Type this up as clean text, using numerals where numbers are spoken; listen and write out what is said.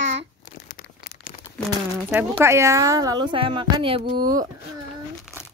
Saya buka ya, lalu saya makan ya, Bu.